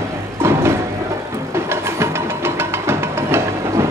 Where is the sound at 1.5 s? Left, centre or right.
Right.